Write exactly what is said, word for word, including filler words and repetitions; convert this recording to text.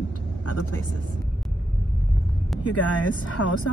other places. You guys, how's